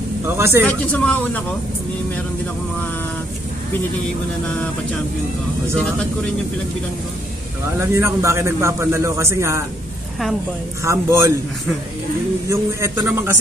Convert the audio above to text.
O kasi, Kahit yun sa mga una ko, meron din ako mga piniling ibon na pa-champion ko. Tinatag ko rin yung pinagbilan ko. So, alam niyo na kung bakit nagpapanalo kasi nga Humble. Humble. Yung eto naman kasi.